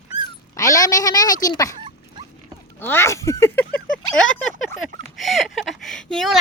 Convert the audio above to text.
ไปเลยแม่ให้แม่ให้กินไป โอ๊ย หิว